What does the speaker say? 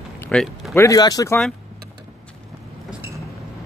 Wait, what did you actually climb?